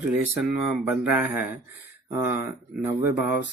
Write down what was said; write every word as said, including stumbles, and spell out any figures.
Relation बन रहा है नौवें भाव।